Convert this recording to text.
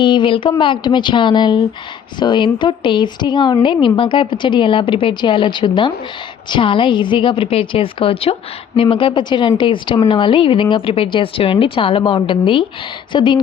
Welcome back to my channel. So ఎంతో టేస్టీగా ఉండే నిమ్మకాయ పచ్చడి ఎలా ప్రిపేర్ చేయాలో చూద్దాం. చాలా ఈజీగా ప్రిపేర్ చేసుకోవచ్చు. నిమ్మకాయ పచ్చడి అంటే ఇష్టం ఉన్న వాళ్ళు ఈ విధంగా ప్రిపేర్ చేసి చూడండి, చాలా బాగుంటుంది. సో దీని